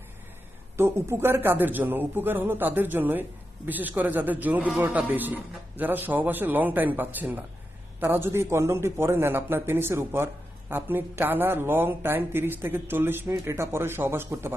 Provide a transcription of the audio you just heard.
তো উপকার কাদের জন্য? উপকার হলো তাদের জন্যই, বিশেষ করে যাদের যৌন দুর্বলতা বেশি, যারা সহবাসে লং টাইম পাচ্ছেন না, তারা যদি এই কন্ডমটি পরে নেন আপনার পেনিসের উপর, আপনি টানা লং টাইম 30 থেকে 40 মিনিট এটা পরে সহবাস করতে পারবেন।